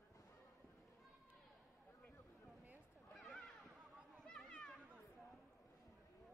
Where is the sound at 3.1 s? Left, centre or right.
Centre.